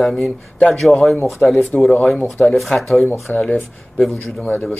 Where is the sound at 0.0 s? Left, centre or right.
Centre.